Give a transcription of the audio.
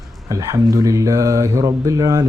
അൽഹംദുലില്ലാഹി റബ്ബിൽ.